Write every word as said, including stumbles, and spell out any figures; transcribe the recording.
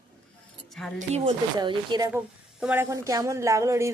ঝাল। কি বলতে চাও যে কিরকম তোমার এখন কেমন লাগলো?